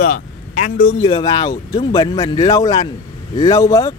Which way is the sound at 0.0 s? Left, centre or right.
Left.